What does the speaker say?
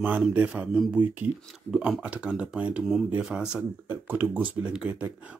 Maanaam des fois même buy kii du am attaquant de pointe, moom des fois sax côté gauche bi lañ koy teg.